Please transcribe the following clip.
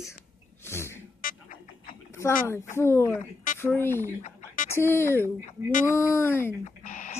5, 4, 3, 2, 1.